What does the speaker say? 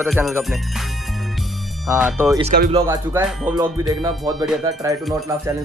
Channel का अपने। हाँ तो इसका भी ब्लॉग आ चुका है, वो ब्लॉग भी देखना, बहुत बढ़िया था। Try to not laugh challenge.